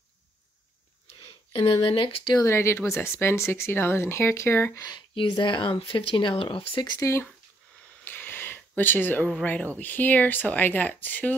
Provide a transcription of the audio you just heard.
And then the next deal that I did was I spent $60 in hair care. Used that $15 off 60, which is right over here. So I got two.